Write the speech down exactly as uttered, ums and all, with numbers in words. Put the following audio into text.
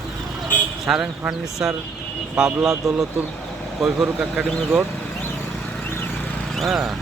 Sarang furniture, Pabla Daulatpur Koi Faruk academy road. হ্যাঁ।